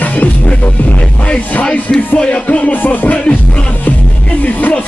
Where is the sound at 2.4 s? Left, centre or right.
Left.